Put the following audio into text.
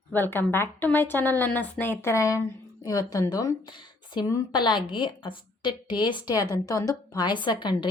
Welcome back to my channel ನನ್ನ ಸ್ನೇಹಿತರೆ. ಇವತ್ತೊಂದು ಸಿಂಪಲಾಗಿ ಅಷ್ಟೇ ಟೇಸ್ಟಿ ಆದಂಥ ಒಂದು ಪಾಯಸ ಕಣ್ರಿ.